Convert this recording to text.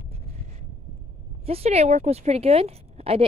Yesterday at work was pretty good. I didn't.